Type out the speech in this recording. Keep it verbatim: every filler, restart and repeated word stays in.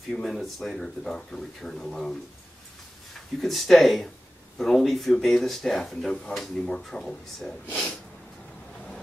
A few minutes later, the doctor returned alone. "You can stay, but only if you obey the staff and don't cause any more trouble," he said.